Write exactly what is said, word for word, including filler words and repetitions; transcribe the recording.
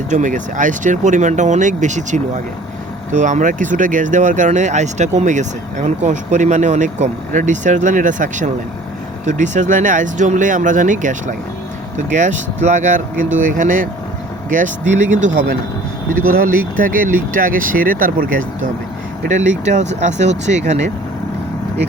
জমে গেছে। আইসটের পরিমাণটা অনেক বেশি ছিল আগে, তো আমরা কিছুটা গ্যাস দেওয়ার কারণে আইসটা কমে গেছে, এখন পরিমাণে অনেক কম। এটা ডিসচার্জ লাইন, এটা সাকশন লাইন। তো ডিসচার্জ লাইনে আইস জমলে আমরা জানি গ্যাস লাগে। তো গ্যাস লাগার কিন্তু এখানে গ্যাস দিলে কিন্তু হবে না, যদি কোথাও লিক থাকে লিকটা আগে সেরে তারপর গ্যাস দিতে হবে। এটা লিকটা আছে হচ্ছে এখানে।